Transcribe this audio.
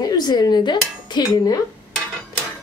Üzerine de telini.